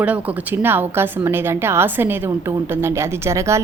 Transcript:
కూడా ఒక్కొక్క చిన్న అవకాశం అనేది అంటే ఆశ అనేది ఉంటూ ఉంటుందండి. అది జరగాలి.